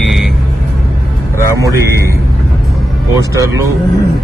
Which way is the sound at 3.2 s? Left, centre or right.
Centre.